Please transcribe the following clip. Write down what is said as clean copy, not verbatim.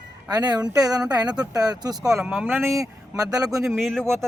ఆయన ఉంటే ఏదైనా ఉంటే ఆయనతో చూసుకోవాలి. మమ్మల్ని మధ్యలో కొంచెం మీ ఇల్లు పోతుంది.